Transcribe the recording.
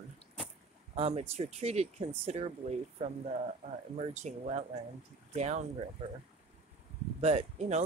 It's retreated considerably from the emerging wetland downriver. But, you know,